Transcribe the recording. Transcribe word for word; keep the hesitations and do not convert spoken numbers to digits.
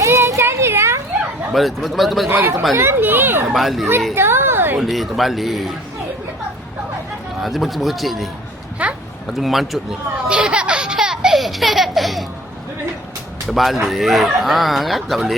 Eh, cari lah. Balik, terbalik, terbalik, terbalik, terbalik. Terbalik. Terbalik. Betul. Boleh, terbalik. Ha, nanti macam berkecik ni. Ha? Nanti memancut ni. Terbalik. Ha, kan tak boleh.